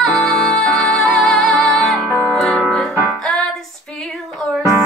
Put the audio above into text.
When will others feel or